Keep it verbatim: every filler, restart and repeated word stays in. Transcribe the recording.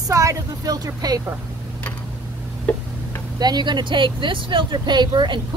Side of the filter paper. Then you're gonna take this filter paper and put